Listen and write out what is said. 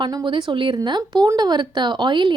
பண்ணும்போதே சொல்லியிருந்தேன், பூண்டு வறுத்த ஆயில்.